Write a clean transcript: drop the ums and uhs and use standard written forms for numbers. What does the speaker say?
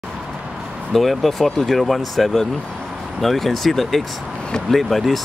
November 4, 2017. Now you can see the eggs laid by this.